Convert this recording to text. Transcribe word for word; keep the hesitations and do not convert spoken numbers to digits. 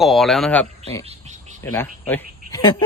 ก่อแล้วนะครับนี่ เดี๋ยวนะเฮ้ย